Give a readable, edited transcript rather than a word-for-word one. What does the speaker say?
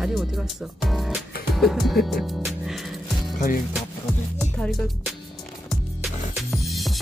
다리 어디 갔어? 다리 다 부러져 있지. 다리가.